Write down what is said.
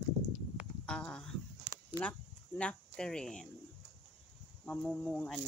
Nectarine. Mamumunga.